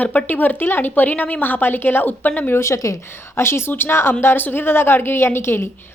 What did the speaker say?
घरपट्टी भरतील आणि परिणामी महापालिकेला उत्पन्न मिळू शकेल, अशी सूचना आमदार सुधीरदादा गाडगीळ यांनी केली.